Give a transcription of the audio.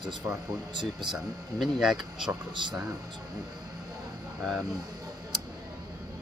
It's 5.2%. Mini egg chocolate stout.